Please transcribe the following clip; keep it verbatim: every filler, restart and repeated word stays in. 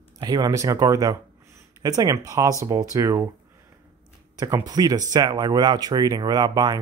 I hate when I'm missing a card though. It's like impossible to to complete a set like without trading or without buying.